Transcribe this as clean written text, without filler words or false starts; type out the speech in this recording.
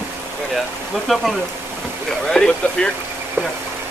Yeah. Lift up from there. Yeah, ready? Lift up here? Yeah.